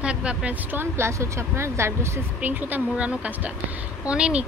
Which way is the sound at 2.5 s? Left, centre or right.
Right.